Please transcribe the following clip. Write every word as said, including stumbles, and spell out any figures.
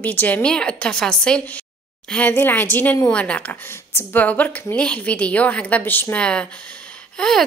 بجميع التفاصيل هذه العجينة المورقه. تبعوا برك مليح الفيديو هكذا باش ما.